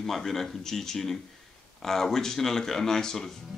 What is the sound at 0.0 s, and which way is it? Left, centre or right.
Speech, centre.